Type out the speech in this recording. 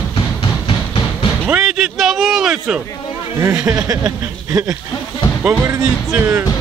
Вийдіть на вулицю! Поверніть.